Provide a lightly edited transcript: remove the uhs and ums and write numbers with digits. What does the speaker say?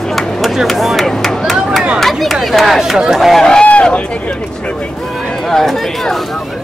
What's your point? Lower. I think you Shut the hell up. Take a picture with me. All right.